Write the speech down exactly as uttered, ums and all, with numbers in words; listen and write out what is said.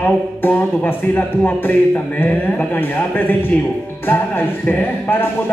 Quando vacila com a preta, né? Vai ganhar presentinho da Esté para mudar.